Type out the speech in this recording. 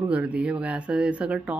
गर्दी. हे बघा, असं हे सगळं.